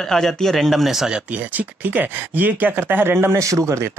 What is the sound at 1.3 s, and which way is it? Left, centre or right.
Speech, right.